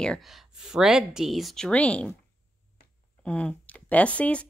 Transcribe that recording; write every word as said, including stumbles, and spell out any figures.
Here, Freddie's Dream. Mm, Bessie's.